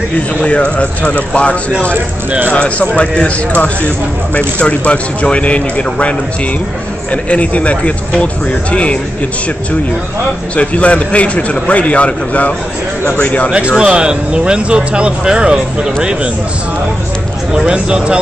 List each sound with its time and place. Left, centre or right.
0.4 s a man's voice: left
10.5 s a man's voice: left
13.7 s speech: centre
17.6 s speech: centre